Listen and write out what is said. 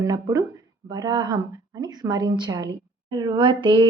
ఉన్నప్పుడు వరాహం అని స్మరించాలి. పర్వతే.